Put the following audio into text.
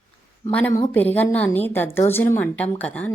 మనము పెరుగన్నాన్ని దద్దోజనం అంటాం కదా.